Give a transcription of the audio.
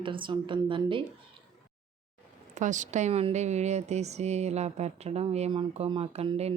ఉంటుందండి. First time అండి video తీసి ఇలా పెట్టడం, ఏమనుకోమాకండి.